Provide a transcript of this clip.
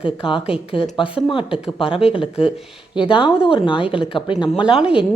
காக்கைக்கு, பசுமாட்டுக்கு, பறவைகளுக்கு, ஏதாவது ஒரு நாய்களுக்கு அப்படி நம்மளால் என்ன.